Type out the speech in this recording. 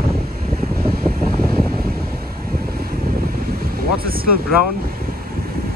The water is still brown.